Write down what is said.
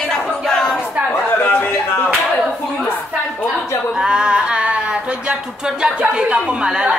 Obujja bwe Tojja tuteekako malala.